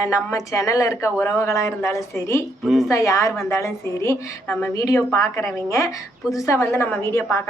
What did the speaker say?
நம்ம சேனல்ல இருக்க உறவுகளாக இருந்தாலும் சரி, புதுசாக யார் வந்தாலும் சரி, நம்ம வீடியோ பார்க்குறவங்க புதுசாக வந்து நம்ம வீடியோ.